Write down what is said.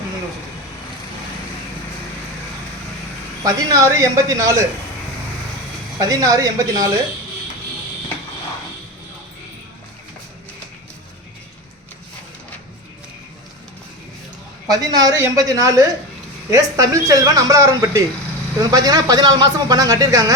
1684 1684. 1684 S Tamilselvan, Ambalakaranpatti. இவங்க பார்த்தீங்கன்னா 14 மாதமாக பணம் கட்டியிருக்காங்க.